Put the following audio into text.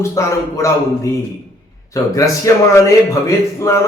స్నానం కూడా ఉంది. సో గ్రస్యమానే భవేత్ స్నానం.